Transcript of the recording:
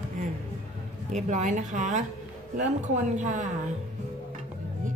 เรียบร้อยนะคะ เริ่มคนค่ะ